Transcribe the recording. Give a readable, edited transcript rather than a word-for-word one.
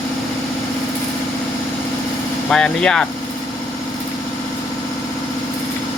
ใบอนุญาต